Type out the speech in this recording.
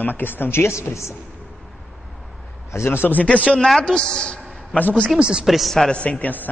É uma questão de expressão. Às vezes nós estamos intencionados, mas não conseguimos expressar essa intenção.